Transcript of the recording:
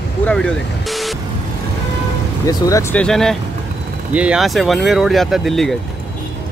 पूरा वीडियो देखना। ये सूरत स्टेशन है, ये यहाँ से one way road जाता है दिल्ली गेट।